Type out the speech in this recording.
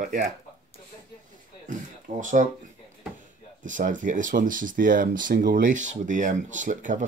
But yeah. Also, decided to get this one. This is the single release with the slipcover